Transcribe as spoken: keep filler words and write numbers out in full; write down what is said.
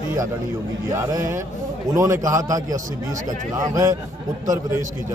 आदरणीय योगी जी आ रहे हैं। उन्होंने कहा था कि अस्सी बीस का चुनाव है, उत्तर प्रदेश की।